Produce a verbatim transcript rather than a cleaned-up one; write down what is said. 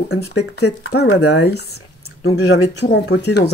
Unexpected Paradise. Donc j'avais tout rempoté dans